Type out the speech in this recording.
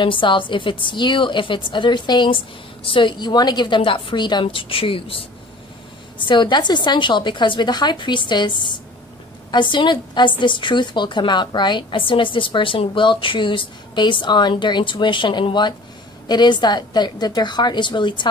Themselves, if it's you, if it's other things. So you want to give them that freedom to choose. So that's essential because with the High Priestess, as soon as this truth will come out, right? As soon as this person will choose based on their intuition and what it is that their heart is really